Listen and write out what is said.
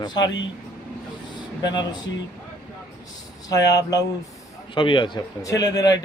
শাড়ি, বেনারসি, সায়া, ব্লাউজ সবই আছে আপনার। ছেলেদের।